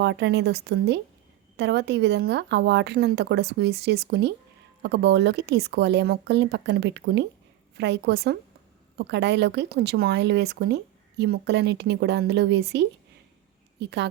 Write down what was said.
Water అనేది వస్తుంది. తర్వాత ఈ విధంగా ఆ వాటర్ని అంతా కూడా స్క్వీజ్ చేసుకుని ఒక బౌల్లోకి తీసుకోవాలి. ఆ ముక్కల్ని పక్కన పెట్టుకుని ఫ్రై కోసం ఒక కడాయిలోకి కొంచెం ఆయిల్ వేసుకుని ఈ ముక్కలన్నిటిని కూడా అందులో వేసి ఈ.